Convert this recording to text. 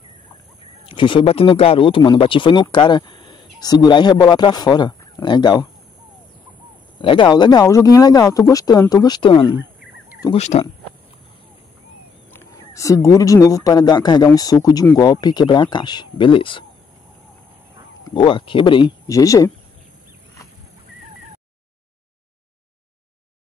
Foi bater no garoto, mano. Bati foi no cara. Segurar e rebolar pra fora. Legal. Legal, legal. Joguinho legal. Tô gostando, tô gostando. Tô gostando. Seguro de novo para carregar um soco de um golpe e quebrar a caixa. Beleza. Boa, quebrei. GG.